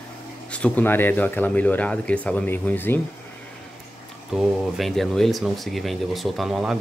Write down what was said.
Os tucunaré deu aquela melhorada, que ele estava meio ruinzinho. Tô vendendo ele, se não conseguir vender, vou soltar numa lagoa.